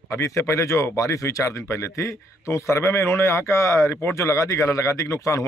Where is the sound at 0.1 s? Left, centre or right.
Left.